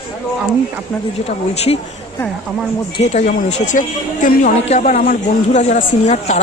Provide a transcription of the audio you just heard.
আমি আপনাদের যেটা বলছি, হ্যাঁ, আমার মধ্যে এটা যেমন এসেছে, তেমনি অনেকে আবার আমার বন্ধুরা যারা সিনিয়র তারা।